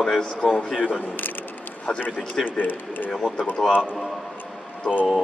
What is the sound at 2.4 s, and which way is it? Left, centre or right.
Speech, left.